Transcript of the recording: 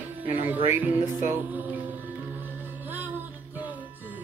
And I'm grating the soap.